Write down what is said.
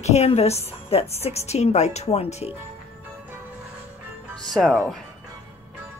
Canvas that's 16 by 20. So.